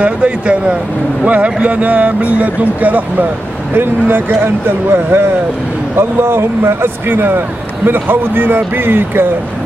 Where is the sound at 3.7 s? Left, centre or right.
Right.